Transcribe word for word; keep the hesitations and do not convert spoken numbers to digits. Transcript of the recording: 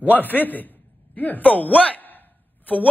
one fifty? Yeah. For what? For what?